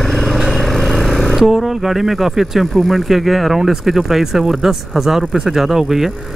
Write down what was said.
तो ओवरऑल गाड़ी में काफ़ी अच्छे इंप्रूवमेंट किए गए हैं। अराउंड इसके जो प्राइस है वो 10,000 रुपये से ज़्यादा हो गई है।